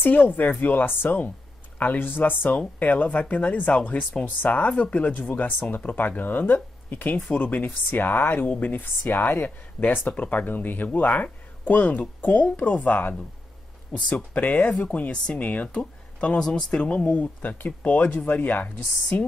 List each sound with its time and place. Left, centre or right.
0.0 s speech: left
16.3 s speech: centre
16.8 s speech: left
17.4 s speech: left